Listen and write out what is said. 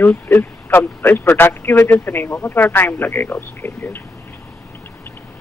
इस प्रोडक्ट की वजह से नहीं होगा, थोड़ा टाइम लगेगा उसके लिए।